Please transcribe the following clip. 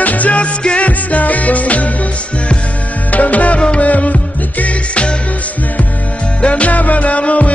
Just can't stop us. They never will. They never, never will.